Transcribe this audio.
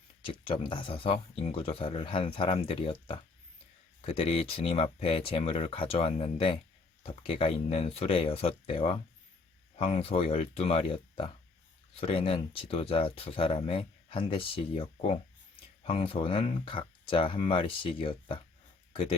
직접 나서서 인구조사를 한 사람들이었다. 그들이 주님 앞에 제물을 가져왔는데 덮개가 있는 수레 6대와 황소 12마리였다. 수레는 지도자 두 사람의 한 대씩이었고 황소는 각자 한 마리씩이었다.